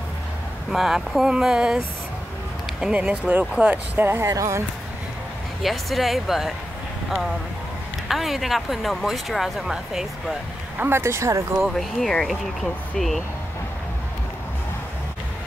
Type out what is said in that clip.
My Pumas, and then this little clutch that I had on yesterday, but I don't even think I put no moisturizer on my face, but I'm about to try to go over here if you can see.